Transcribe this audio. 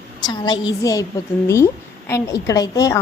చాలా ఈజీ అయిపోతుంది. అండ్ ఇక్కడైతే.